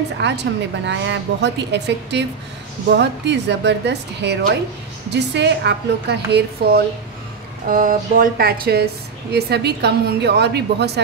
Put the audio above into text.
आज हमने बनाया है बहुत ही इफ़ेक्टिव, बहुत ही ज़बरदस्त हेयर ऑयल, जिससे आप लोग का hair fall, ball patches ये सभी कम होंगे और भी बहुत सारे।